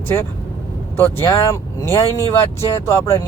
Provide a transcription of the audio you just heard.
છે. તો જ્યાં ન્યાયની વાત છે તો આપણે.